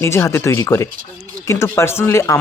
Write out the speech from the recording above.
নিজে হাতে তৈরি করে। কিন্তু পার্সোনালি।